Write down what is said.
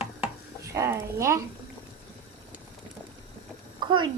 Şöyle koydum.